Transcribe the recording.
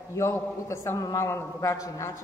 I ovog puta samo malo na drugačiji način.